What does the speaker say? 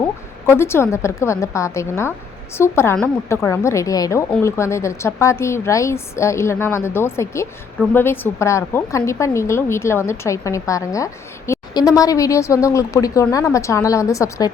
கொதித்து வந்த பிறகு வந்து பார்த்திங்கன்னா சூப்பரான முட்டை குழம்பு ரெடி ஆகிடும். உங்களுக்கு வந்து இதில் சப்பாத்தி, ரைஸ் இல்லைனா வந்து தோசைக்கு ரொம்பவே சூப்பராக இருக்கும். கண்டிப்பாக நீங்களும் வீட்டில் வந்து ட்ரை பண்ணி பாருங்கள். இந்த மாதிரி வீடியோஸ் வந்து உங்களுக்கு பிடிக்கும்னா நம்ம சேனலை வந்து சப்ஸ்கிரைப்.